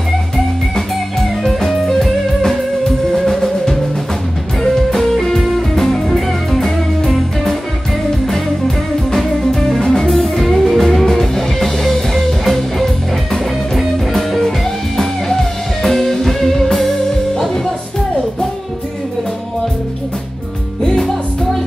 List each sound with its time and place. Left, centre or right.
1.7 s music: centre